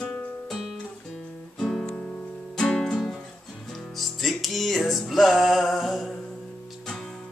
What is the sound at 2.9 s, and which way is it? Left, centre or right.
Music, centre.